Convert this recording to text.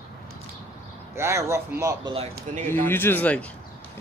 Like, I ain't rough him up, but like the nigga You just like.